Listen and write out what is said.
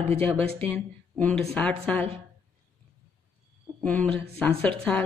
भुजा bus stand, उम्र 60 साल, उम्र 66 साल।